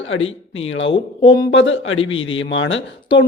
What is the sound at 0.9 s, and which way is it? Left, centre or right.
Speech, left.